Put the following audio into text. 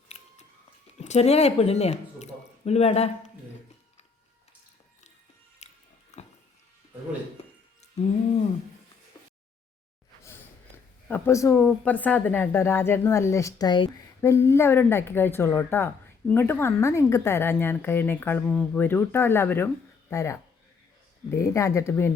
ചെറിയ കയ്പുണ്ടല്ലേ ഉലുവേട. അപ്പോൾ സൂപ്പർ സാധനം കേട്ടോ. രാജേട്ടന് നല്ല ഇഷ്ടമായി. എല്ലാവരും ഉണ്ടാക്കി കഴിച്ചോളൂ കേട്ടോ. ഇങ്ങോട്ട് വന്നാൽ നിങ്ങൾക്ക് തരാം ഞാൻ. കഴിയണേക്കാൾ മുമ്പ് വരൂ കേട്ടോ, എല്ലാവരും തരാം. ദേ രാജേട്ടൻ വീണ്ടും.